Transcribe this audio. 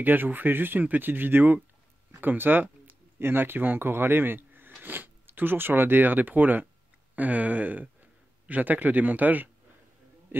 Les gars, je vous fais juste une petite vidéo comme ça. Il y en a qui vont encore râler, mais toujours sur la DRD Pro là, j'attaque le démontage.